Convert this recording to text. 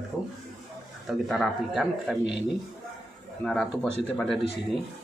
Atau kita rapikan frame-nya ini. Nah, ratu positif ada di sini.